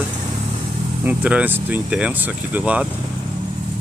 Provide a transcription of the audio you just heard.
Um trânsito intenso aqui do lado.